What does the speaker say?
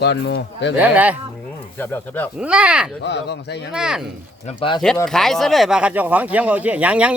ก่อนหมู่ เป็นไง แซ่บแล้ว แซ่บแล้ว นั่น พ่อต้องใส่หยัง นั่น น้ำปลา เฮ็ดขายซะเลย บาดเจ้าของเขียงบ่โอเค ยัง ยัง